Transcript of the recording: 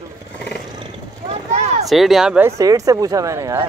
सेठ यहाँ भाई, सेठ से पूछा मैंने यार।